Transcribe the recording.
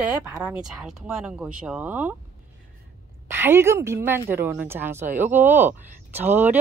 바람이 잘 통하는 곳이요. 밝은 빛만 들어오는 장소. 요거 저렴.